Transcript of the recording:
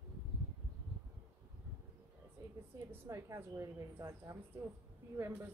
So you can see the smoke has really, really died down. There's still a few embers.